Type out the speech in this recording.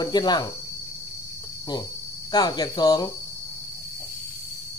น 7 ล่าง นี่ 9 แจก 2